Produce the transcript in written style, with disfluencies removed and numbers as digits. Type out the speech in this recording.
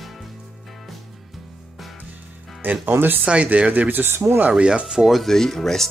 And on the side there, there is a small area for the rest.